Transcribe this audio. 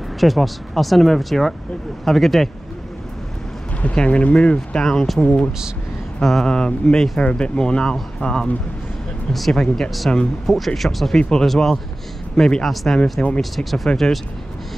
Cheers, boss. I'll send them over to you, all right? Have a good day. Okay, I'm going to move down towards Mayfair a bit more now. And see if I can get some portrait shots of people as well. Maybe ask them if they want me to take some photos.